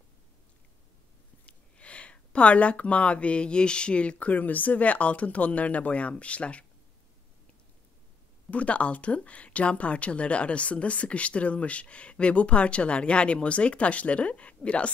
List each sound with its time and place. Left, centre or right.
1.4 s speech: left
8.5 s speech: left